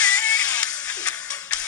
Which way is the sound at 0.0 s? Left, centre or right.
Centre.